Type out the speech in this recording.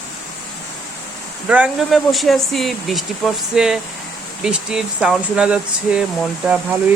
Drawing রুমে বসে আছি, বৃষ্টি পড়ছে, বৃষ্টির সাউন্ড শোনা যাচ্ছে, মনটা ভালোই।